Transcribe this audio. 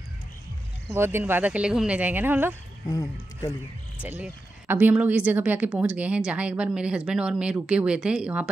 बहुत दिन बाद अकेले घूमने जाएंगे ना हम लोग। चलिए चलिए। अभी हम लोग इस जगह पे आके पहुंच गए हैं जहां एक बार मेरे हस्बैंड और मैं रुके हुए थे। वहाँ पर।